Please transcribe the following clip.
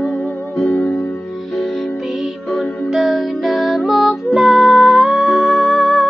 ពីមុនទៅណាមកណា។